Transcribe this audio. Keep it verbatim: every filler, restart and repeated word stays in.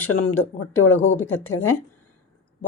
ನಮ್ಮದು ಹೊಟ್ಟೆ ಒಳಗೆ ಹೋಗ್ಬೇಕಂತೇಳಿ.